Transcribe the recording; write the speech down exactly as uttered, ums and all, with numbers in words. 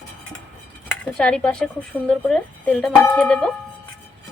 তো চারিপাশে খুব সুন্দর করে তেলটা মাখিয়ে দেব।